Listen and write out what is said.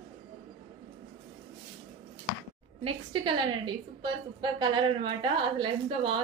Next colour అండి, super super colour అనమాట. అసలు ఎంత బాగుంది.